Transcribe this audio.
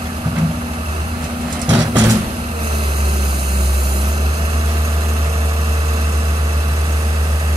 (no speech)